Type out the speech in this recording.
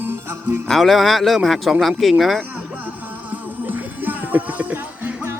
เอาแล้วฮะ เริ่มหักสองสามกิ่งแล้วฮะ